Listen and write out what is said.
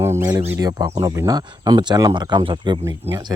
மேலே வீடியோ பார்க்கணும் அப்படின்னா நம்ம சேனலை மறக்காமல் சப்ஸ்கிரைப் பண்ணிக்கோங்க. சரி.